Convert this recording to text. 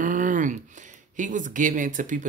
He was given to people.